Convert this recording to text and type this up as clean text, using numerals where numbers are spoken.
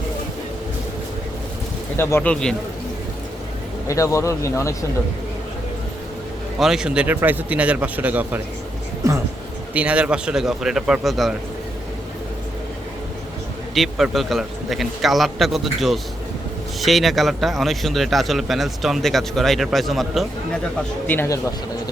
এটা bottle green, এটা bottle green, অনেক সুন্দর, অনেক সুন্দর। এটার প্রাইস 3500 টাকা অফারে, 3500 টাকা অফারে। এটা purple colour, deep purple colour. দেখেন কালারটা কত জোস, সেই না কালারটা অনেক সুন্দর। এটা আসলে প্যানেল স্টোন দিয়ে কাজ করা। এটার প্রাইসও মাত্র 3500। 3500 টাকা।